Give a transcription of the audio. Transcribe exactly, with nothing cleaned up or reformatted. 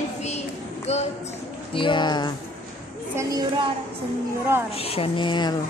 L V, Gucci, Dior, Yeah. Señorara, Señorara. Chanel.